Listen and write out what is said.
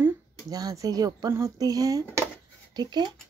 जहाँ से ये ओपन होती है, ठीक है।